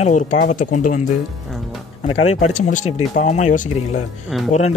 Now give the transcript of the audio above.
ஒரு பாவத்தை கொண்டு வந்து அந்த கதையை படித்து முடிச்சுட்டு இப்படி பாவமாக யோசிக்கிறீங்களா? ஒரு ரெண்டு.